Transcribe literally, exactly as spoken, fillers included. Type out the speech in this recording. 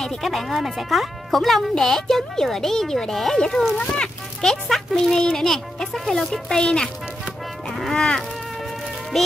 Thì các bạn ơi, mình sẽ có khủng long đẻ trứng, vừa đi vừa đẻ, dễ thương lắm á. Két sắt mini nữa nè, két sắt Hello Kitty nè. Đó.